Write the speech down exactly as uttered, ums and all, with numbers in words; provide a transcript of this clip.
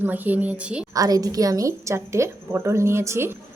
মাখিয়ে নিয়েছি। আর এদিকে আমি চারটে পটল নিয়েছি।